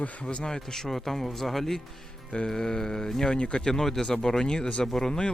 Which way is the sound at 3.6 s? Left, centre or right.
Centre.